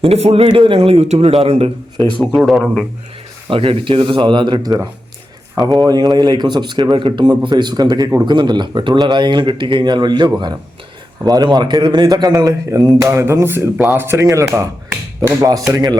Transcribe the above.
ഇതിന്റെ full video ഞങ്ങൾ യൂട്യൂബിൽ ഇടാറുണ്ട്, ഫേസ്ബുക്കിൽ ഇടാറുണ്ട്. അതൊക്കെ എഡിറ്റ് ചെയ്തിട്ട് സാവധാനത്തിൽ ഇട്ട് തരാം. അപ്പോൾ നിങ്ങൾ ഈ ലൈക്കും സബ്സ്ക്രൈബ് കിട്ടുമ്പോൾ ഇപ്പോൾ ഫേസ്ബുക്ക് എന്തൊക്കെ കൊടുക്കുന്നുണ്ടല്ലോ, പെട്രോളുള്ള കാര്യങ്ങളും കിട്ടിക്കഴിഞ്ഞാൽ വലിയ ഉപകാരം. അപ്പോൾ ആരും മറക്കരുത്. പിന്നെ ഇതൊക്കെ ഉണ്ടെങ്കിൽ എന്താണ് ഇതൊന്നും പ്ലാസ്റ്ററിങ് അല്ല കേട്ടോ, ഇതൊന്നും പ്ലാസ്റ്ററിങ് അല്ല.